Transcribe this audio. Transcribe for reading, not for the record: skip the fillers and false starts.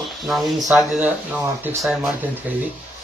ನಾವೇನು ಸಾಧ್ಯದ ನಾವು ಆರ್ಥಿಕ ಸಹಾಯ ಮಾಡ್ತೀವಿ ಅಂತ ಹೇಳಿದ್ವಿ.